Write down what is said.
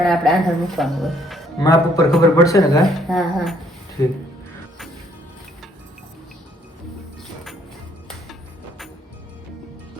આપણે આંધણ મૂકવાનું હોય. માપ ઉપર ખબર પડશે ને કા? હા. ઠીક.